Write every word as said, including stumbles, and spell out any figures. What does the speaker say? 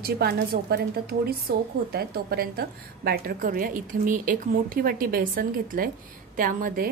ची पानं जोपर्यंत थोडी सोक होत आहे तोपर्यंत बॅटर करूया. इथे मी एक मोठी वाटी बेसन घेतलंय, त्यामध्ये.